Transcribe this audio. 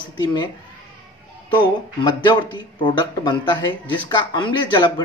स्थिति में तो मध्यवर्ती प्रोडक्ट बनता है जिसका अम्लीय जल।